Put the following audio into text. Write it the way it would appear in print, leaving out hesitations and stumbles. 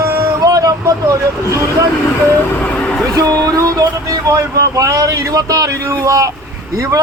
വരമ്പത്തൊരു തൃശ്ശൂർ കണ്ട്. തൃശ്ശൂര് തോട്ടത്തിൽ പോയപ്പോ പയറ് 26 രൂപ. ഇവിടെ.